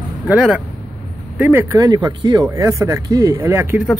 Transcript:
Galera, tem mecânico aqui, ó. Essa daqui, ela é aqui de.